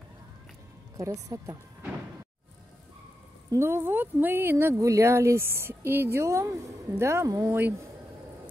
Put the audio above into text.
Красота. Ну вот мы и нагулялись. Идем домой.